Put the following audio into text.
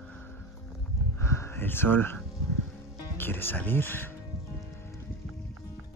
El sol quiere salir.